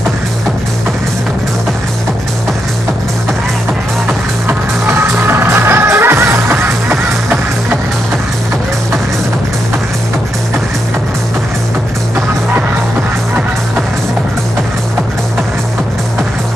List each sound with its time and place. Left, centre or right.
5.0 s music: right